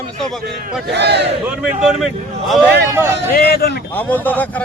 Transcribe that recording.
सहभागी पाठिंबा. 2 minute, 2 minute. 2 minute. Amol दादा.